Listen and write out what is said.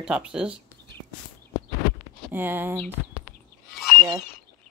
Triceratopses. And yeah.